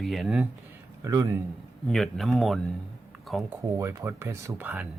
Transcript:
เหรียญ รุ่นหยดน้ำมนต์ของครูไวยพจน์เพชรสุพรรณ